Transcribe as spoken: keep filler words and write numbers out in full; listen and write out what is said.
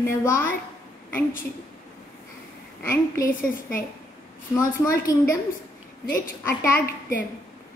Mewar and Ch- and places like small small kingdoms which attacked them.